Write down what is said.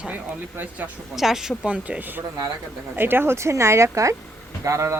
Only price 450। 450। তারপরে নায়রা কাট দেখাচ্ছি। এটা হচ্ছে নায়রা কাট। গারারা।